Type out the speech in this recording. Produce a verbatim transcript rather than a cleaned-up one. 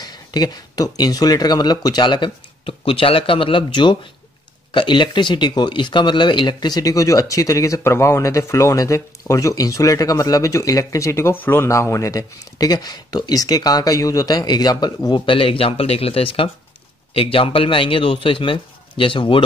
ठीक है। तो इंसुलेटर का मतलब कुचालक है, तो कुचालक का मतलब जो इलेक्ट्रिसिटी को, इसका मतलब है इलेक्ट्रिसिटी को जो अच्छी तरीके से प्रवाह होने दे, फ्लो होने दे, और जो इंसुलेटर का मतलब है जो इलेक्ट्रिसिटी को फ्लो ना होने दे, ठीक है। तो इसके कहाँ का यूज होता है, एग्जाम्पल, वो पहले एग्जाम्पल देख लेते हैं इसका। एग्जाम्पल में आएंगे दोस्तों इसमें, जैसे वुड।